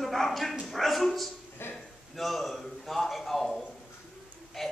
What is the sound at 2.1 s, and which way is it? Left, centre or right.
A man's voice, centre.